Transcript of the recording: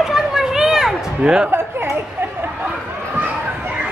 Got my hand. Yeah. Okay.